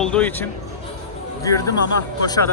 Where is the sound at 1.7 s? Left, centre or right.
Left.